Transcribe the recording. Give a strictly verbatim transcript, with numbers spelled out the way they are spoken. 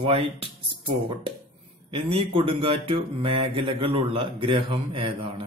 White spot എന്നീ കൊടുങ്കാറ്റു മേഖലകളുള്ള ഗ്രഹം ഏതാണ്?